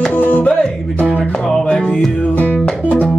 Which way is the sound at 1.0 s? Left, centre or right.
Centre.